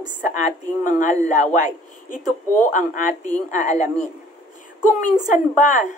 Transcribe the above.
Sa ating mga laway? Ito po ang ating aalamin. Kung minsan ba